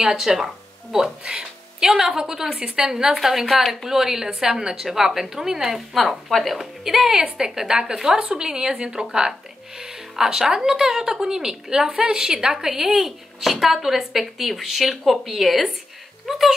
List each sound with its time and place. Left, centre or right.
0.0 s a woman's voice: centre